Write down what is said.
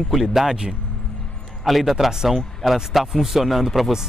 Tranquilidade, a lei da atração, ela está funcionando para você.